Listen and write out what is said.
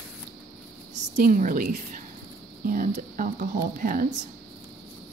Sting relief and alcohol pads.